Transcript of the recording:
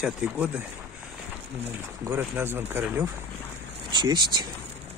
50-е годы город назван Королев в честь.